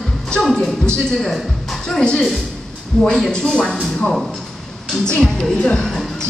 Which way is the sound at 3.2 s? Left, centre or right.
Centre.